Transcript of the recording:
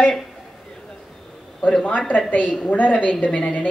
ஒரு மாற்றத்தை உணர வேண்டும் என நினை.